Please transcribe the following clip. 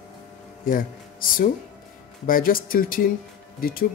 Yeah, so by just tilting the tube.